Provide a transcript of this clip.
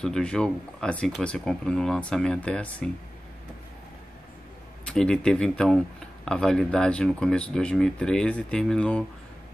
Do jogo, assim que você compra no lançamento, é assim. Ele teve então a validade no começo de 2013 e terminou.